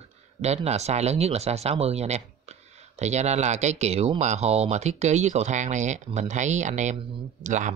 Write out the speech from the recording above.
đến là size lớn nhất là size 60 nha anh em. Thì cho nên là cái kiểu mà hồ mà thiết kế với cầu thang này mình thấy anh em làm.